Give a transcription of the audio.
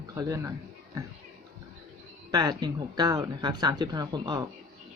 ขอเลื่อนหน่อย 8169 นะครับ 30 ธันวาคมออก